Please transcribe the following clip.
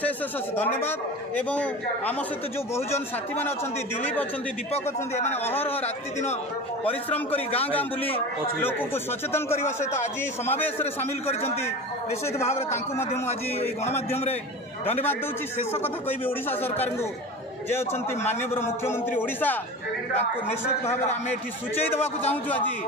ଅଶେଷ ଅଶେଷ ଧନ୍ୟବାଦ। ଏବଂ ଆମ ସହିତ ଯେଉଁ ବହୁଜନ ସାଥୀମାନେ ଅଛନ୍ତି, ଦିଲୀପ ଅଛନ୍ତି, ଦୀପକ ଅଛନ୍ତି, ଏମାନେ ଅହରହ ରାତି ଦିନ ପରିଶ୍ରମ କରି ଗାଁ ଗାଁ ବୁଲି ଲୋକଙ୍କୁ ସଚେତନ କରିବା ସହିତ ଆଜି ଏହି ସମାବେଶରେ ସାମିଲ କରିଛନ୍ତି। ନିଶ୍ଚିତ ଭାବରେ ତାଙ୍କୁ ମଧ୍ୟ ମୁଁ ଆଜି ଏହି ଗଣମାଧ୍ୟମରେ ଧନ୍ୟବାଦ ଦେଉଛି। ଶେଷ କଥା କହିବି ଓଡ଼ିଶା ସରକାରଙ୍କୁ, ଯେ ଅଛନ୍ତି ମାନ୍ୟବର ମୁଖ୍ୟମନ୍ତ୍ରୀ ଓଡ଼ିଶା, ତାଙ୍କୁ ନିଶ୍ଚିତ ଭାବରେ ଆମେ ଏଠି ସୂଚେଇ ଦେବାକୁ ଚାହୁଁଛୁ ଆଜି।